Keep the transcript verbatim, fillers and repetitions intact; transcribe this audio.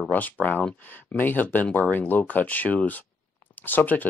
Russ Brown may have been wearing low-cut shoes. Subject.